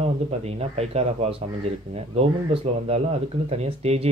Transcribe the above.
வந்து பார்த்தீங்கன்னா பைக்காரா ஃபால்ஸ் அமைஞ்சிருக்குங்க. கவர்மெண்ட் பஸ்ஸில் வந்தாலும் அதுக்குன்னு தனியாக ஸ்டேஜே.